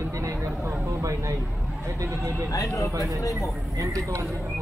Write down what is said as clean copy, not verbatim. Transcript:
29 years old, 2 by 9. Ay, 27. 2 by 9. MT 200.